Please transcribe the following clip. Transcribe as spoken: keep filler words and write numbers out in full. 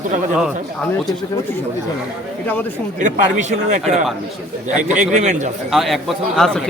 এটা আমাদের সমিতি। এটা পারমিশনের একটা পারমিশন এগ্রিমেন্ট আছে। এক বছর। আচ্ছা।